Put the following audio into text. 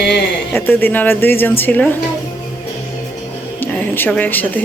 এতদিন ওরা দুইজন ছিল, এখন সবাই একসাথে।